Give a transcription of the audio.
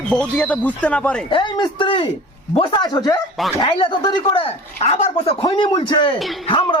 বৌদি যাতে বুঝতে না পারে। এই মিস্ত্রি বসে আছো যে, খাইলে তো দেরি করে আবার বসে খৈনি মুলছে। আমরা।